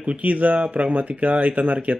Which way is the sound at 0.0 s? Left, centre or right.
Right.